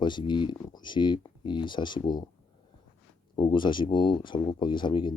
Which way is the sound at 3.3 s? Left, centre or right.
Centre.